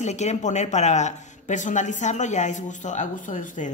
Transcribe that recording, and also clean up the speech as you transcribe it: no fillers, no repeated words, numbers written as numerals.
Si le quieren poner para personalizarlo, ya es a gusto de ustedes.